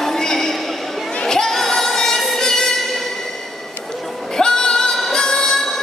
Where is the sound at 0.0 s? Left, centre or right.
Centre.